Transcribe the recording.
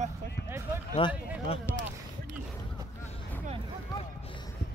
Ha? Ha?